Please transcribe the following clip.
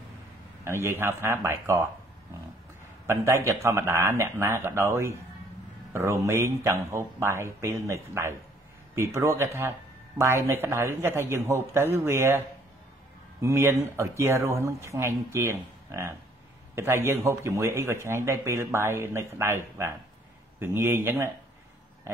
អានេះយើងហៅថាបាយកក។ ប៉ុន្តែជាធម្មតាអ្នកណាក៏ដោយរមែងចង់ហូបបាយពេលនៅក្តៅ ពីព្រោះគេថាបាយនៅក្តៅ គេថាយើងហូបទៅវាមានឱជារសនឹងឆ្ងាញ់ជាង បាទ គេថាយើងហូបជាមួយអីក៏ឆ្ងាញ់ដែរពេលបាយនៅក្តៅ បាទ វាងាយអញ្ចឹងណា។